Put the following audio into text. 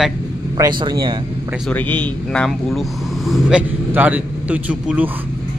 Cek pressure-nya. Pressure ini 60, sorry, 70.